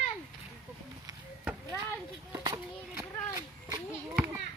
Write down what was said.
Ron, sige, pangilid, Ron.